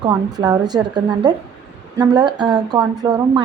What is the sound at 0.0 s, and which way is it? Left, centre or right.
A woman's voice, centre.